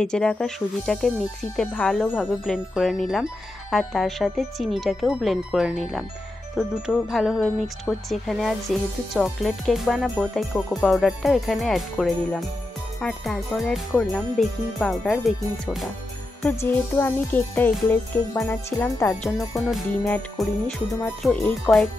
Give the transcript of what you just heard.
ভেজে রাখা সুজিটাকে মিক্সিতে ভালোভাবে ব্লেন্ড করে নিলাম, আর তার সাথে চিনিটাকেও ব্লেন্ড করে নিলাম। তো দুটো ভালোভাবে মিক্সড করছি এখানে। আর যেহেতু চকলেট কেক বানাবো তাই কোকো পাউডারটাও এখানে অ্যাড করে দিলাম। আর তারপর অ্যাড করলাম baking powder, baking soda. তো যেহেতু আমি কেকটা এগলেস কেক বানাচ্ছিলাম তার জন্য কোনো ডিম অ্যাড করিনি, শুধুমাত্র এই কয়েকটা।